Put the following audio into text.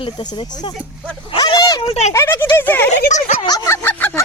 দেখছো? আরে এটা কি দিছে? এটা কি দিছে?